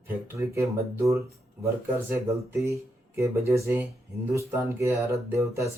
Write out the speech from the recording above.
Factory के मजदूर worker से गलती के वजह से हिंदुस्तान के आराध्य देवता।